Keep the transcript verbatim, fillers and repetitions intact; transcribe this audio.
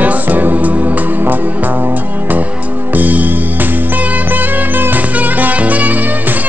Jesús.